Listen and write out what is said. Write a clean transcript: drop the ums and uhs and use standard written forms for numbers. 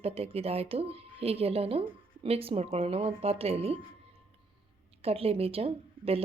ತೆಗೆದಿದ್ದಾಯಿತು. ಹೀಗೆಲ್ಲನೂ mix ಮಾಡ್ಕೊಳ್ಳೋಣ. ಒಂದು ಪಾತ್ರೆಯಲ್ಲಿ ಕಡಲೆ ಬೀಜ, ಬೆಲ್ಲ.